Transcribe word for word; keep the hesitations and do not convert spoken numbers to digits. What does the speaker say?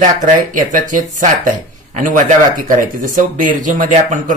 अकरा आहे, याचा छेद सात आहे आणि वजाबाकी करायची. जसं बेरजेमध्ये आपण करतो.